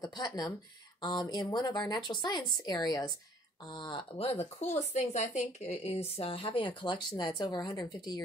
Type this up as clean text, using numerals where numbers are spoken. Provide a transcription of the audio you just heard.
The Putnam in one of our natural science areas. One of the coolest things I think is having a collection that's over 150 years.